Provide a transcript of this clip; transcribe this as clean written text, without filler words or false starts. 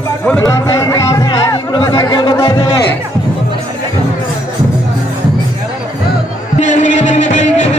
ಎಲ್ಲ ತಾಯಂದಿರು ಹಾಜರಿ ಕೊಡಬೇಕಾಗಿ ಕೇಳ್ಕೊತಾ ಇದ್ದೇವೆ. ಎದುರುಗಡೆ ಬರಬೇಕಾಗಿ.